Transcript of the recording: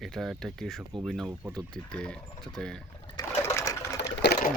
এটা একটা কৃষক অভিনব পদ্ধতিতে যাতে।